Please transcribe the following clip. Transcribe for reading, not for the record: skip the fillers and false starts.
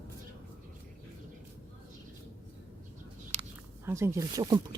항생제를 조금 뿌려.